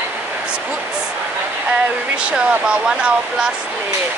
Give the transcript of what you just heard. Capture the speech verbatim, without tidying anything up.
Scoot, and we reached here about one hour plus late.